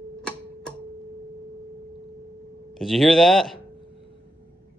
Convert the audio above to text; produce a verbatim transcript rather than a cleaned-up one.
Did you hear that?